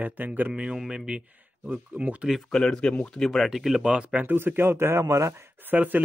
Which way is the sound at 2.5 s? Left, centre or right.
Left.